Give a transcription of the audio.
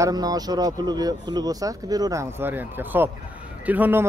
Yarimdan oshiqroq puli bo'lsa qilib beraveramiz variantga. Xo'p. Telefon nomer.